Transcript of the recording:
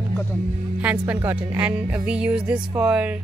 Cotton. Handspun cotton. And we use this for?